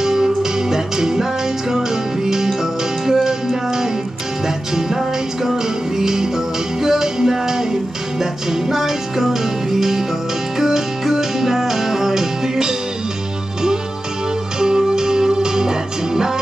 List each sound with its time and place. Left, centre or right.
0.0 s music: centre
4.7 s music: centre
14.6 s music: right